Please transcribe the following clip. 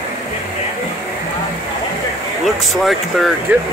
Looks like they're getting